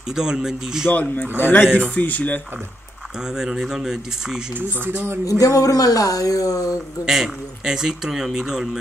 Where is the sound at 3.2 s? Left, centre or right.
Centre.